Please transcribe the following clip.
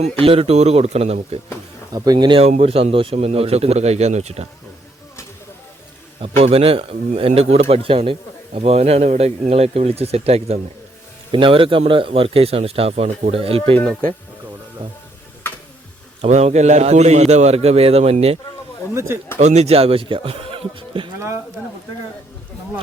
ഈ ഒരു ടൂറ് കൊടുക്കണം നമുക്ക്. അപ്പോൾ ഇങ്ങനെയാവുമ്പോൾ ഒരു സന്തോഷം എന്ന് വെച്ചിട്ട് കൂടെ കഴിക്കാന്ന് വെച്ചിട്ടാണ്. അപ്പോൾ ഇവന് എന്റെ കൂടെ പഠിച്ചാണ്. അപ്പോൾ അവനാണ് ഇവിടെ നിങ്ങളെയൊക്കെ വിളിച്ച് സെറ്റാക്കി തന്നെ. പിന്നെ അവരൊക്കെ നമ്മുടെ വർക്കേഴ്സാണ്, സ്റ്റാഫാണ്, കൂടെ ഹെൽപ്പ് ചെയ്യുന്നൊക്കെ. അപ്പോൾ നമുക്ക് എല്ലാവർക്കും കൂടെ മത വർഗ ഭേദമന്യേ ഒന്നിച്ച് ആഘോഷിക്കാം.